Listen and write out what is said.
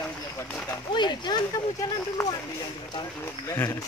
Oi, jangan kamu jalan duluan.